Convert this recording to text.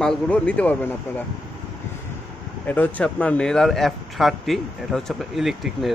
মালগুলো নিতে পারবেন আপনারা। এটা হচ্ছে আপনার নেলার F30, এটা হচ্ছে আপনার ইলেকট্রিক।